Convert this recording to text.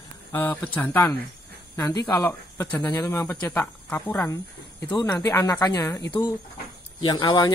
Pejantan. Nanti kalau pejantannya itu memang pecetak kapuran, itu nanti anakannya itu yang awalnya.